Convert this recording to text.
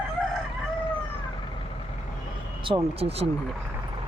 చూడండి చిన్న చిన్నవి.